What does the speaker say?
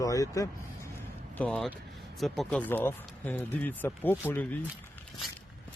Так, це показав. Дивіться, по польовій.